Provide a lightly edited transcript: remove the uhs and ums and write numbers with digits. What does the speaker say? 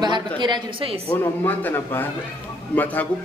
Bahar bakkeedhaa jiru sanis. Kun ammaan tana mataa gubbaa.